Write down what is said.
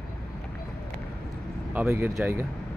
আবেগের জায়গা।